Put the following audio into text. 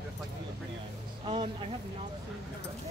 I have not seen her.